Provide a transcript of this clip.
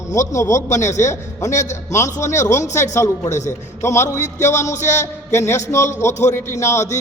મોતનો ભોગ બને છે અને માણસોને રોંગ સાઈડ ચાલવું પડે છે. તો મારું એ જ કહેવાનું છે કે નેશનલ ઓથોરિટીના.